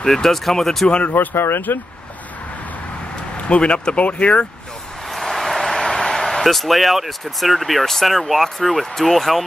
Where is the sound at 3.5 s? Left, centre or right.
Left.